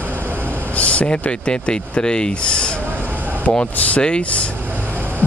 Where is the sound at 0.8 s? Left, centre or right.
Left.